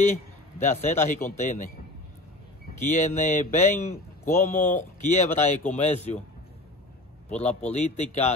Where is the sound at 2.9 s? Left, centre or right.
Left.